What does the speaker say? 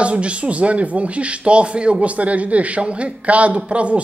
De Suzane von Richthofen, eu gostaria de deixar um recado para